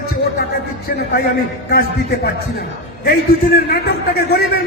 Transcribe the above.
ও টাকা দিচ্ছে না, তাই আমি কাজ দিতে পারছি না। এই দুজনের নাটকটাকে গরিবের।